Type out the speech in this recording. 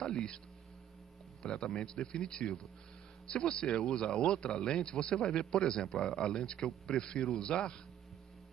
Detalhista, completamente definitiva. Se você usa outra lente, você vai ver, por exemplo, a lente que eu prefiro usar.